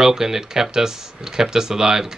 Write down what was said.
Broken, it kept us alive.